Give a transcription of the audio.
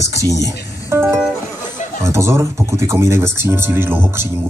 Skříni. Ale pozor, pokud je komínek ve skříni příliš dlouho, kříň.